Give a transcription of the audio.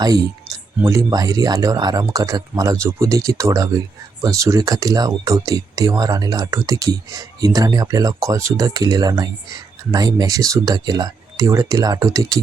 आई, मुली माहेरी आल्यावर आराम करतात, मला झोपू दे की थोडा वेळ. पण सुरेखा तिला उठवते तेव्हा राणीला आठवते की इंद्राने आपल्याला कॉलसुद्धा केलेला नाही, नाही मेसेजसुद्धा केला. तेवढ्यात तिला आठवते की.